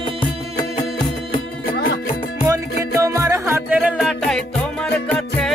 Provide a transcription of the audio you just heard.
মন কি তোমার হাতের লাটাই তোমার কাছে।